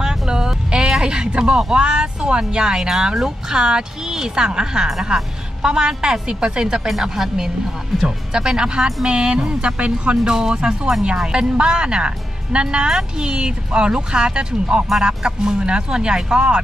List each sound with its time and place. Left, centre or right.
0.0 s speech: centre
8.3 s speech: centre